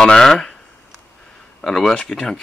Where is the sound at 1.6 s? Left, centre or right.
Centre.